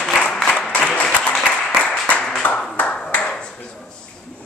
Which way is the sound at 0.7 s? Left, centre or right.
Left.